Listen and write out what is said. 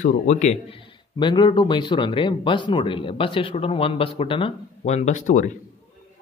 Okay, Bengaluru to Mysuru ಅಂದರೆ bus ನೋಡ್ರಿ, ಇಲ್ಲಿ ಬಸ್ ಎಷ್ಟು ಕೊಟ್ಟಾನ? ಒಂದು ಬಸ್ ಕೊಟ್ಟಾನ, ಒಂದು ಬಸ್ ತಗೋರಿ.